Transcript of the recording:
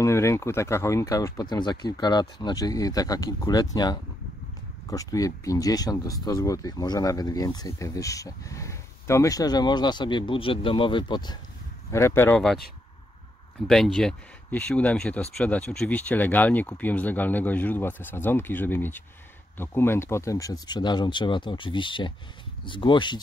Rynku taka choinka już potem za kilka lat, znaczy taka kilkuletnia, kosztuje 50 do 100 zł, może nawet więcej, te wyższe. To myślę, że można sobie budżet domowy podreperować będzie, jeśli uda mi się to sprzedać. Oczywiście legalnie, kupiłem z legalnego źródła te sadzonki, żeby mieć dokument. Potem przed sprzedażą trzeba to oczywiście zgłosić.